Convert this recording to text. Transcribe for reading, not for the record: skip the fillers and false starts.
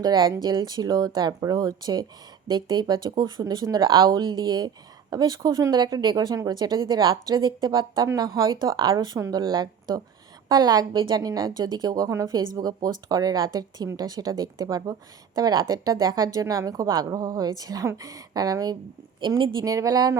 Angel ছিল, তারপরে হচ্ছে দেখতেই পাচ্ছ খুব সুন্দর সুন্দর আউল দিয়ে বেশ খুব সুন্দর একটা ডেকোরেশন করেছে। এটা যদি রাত্রে দেখতে পারতাম না হয়তো আরও সুন্দর লাগতো বা লাগবে, জানি না। যদি কেউ কখনো ফেসবুকে পোস্ট করে রাতের থিমটা, সেটা দেখতে পারবো। তবে রাতেরটা দেখার জন্য আমি খুব আগ্রহ হয়েছিলাম, কারণ আমি এমনি দিনের বেলা।